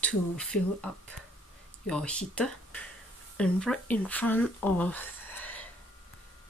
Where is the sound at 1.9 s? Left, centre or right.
Centre.